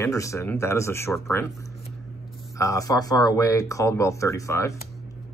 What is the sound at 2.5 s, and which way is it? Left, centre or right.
Speech, centre.